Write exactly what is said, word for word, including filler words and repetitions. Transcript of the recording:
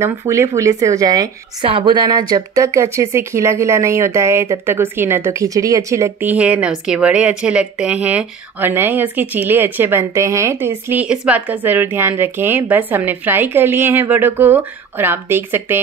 एकदम फूले फूले से हो जाए। साबूदाना जब तक अच्छे से खिला खिला नहीं होता है तब तक उसकी न तो खिचड़ी अच्छी लगती है, न उसके वड़े अच्छे लगते हैं और न ही उसके चीले अच्छे बनते हैं। तो इसलिए इस बात का ज़रूर ध्यान रखें। बस हमने फ्राई कर लिए हैं वड़ों को और आप देख सकते हैं।